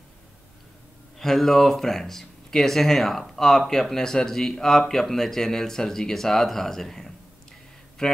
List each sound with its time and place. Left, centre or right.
1.1 s speech: centre